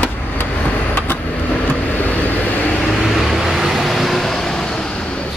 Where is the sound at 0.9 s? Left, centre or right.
Left.